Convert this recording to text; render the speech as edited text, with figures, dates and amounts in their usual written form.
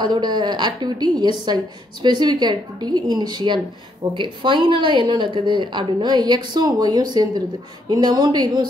அதோட activity SI, specific activity initial. Okay, ஃபைனலாக என்ன நடக்குது அப்படின்னா எக்ஸும் ஒய்யும் சேர்ந்துருது. இந்த அமௌண்ட்டும் இதுவும்.